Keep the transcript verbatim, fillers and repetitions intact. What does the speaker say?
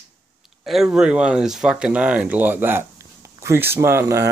Everyone is fucking owned like that. Quick, smart, and a